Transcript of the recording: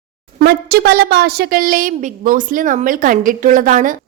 മറ്റു പല ഭാഷകളിലെയും ബിഗ് ബോസിൽ നമ്മൾ കണ്ടിട്ടുള്ളതാണ്.